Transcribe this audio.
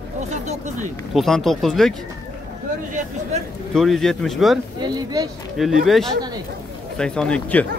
99lik. 99lik. 471. 471. 55. 55. 82.